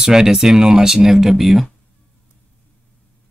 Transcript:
Write the same no machine FW.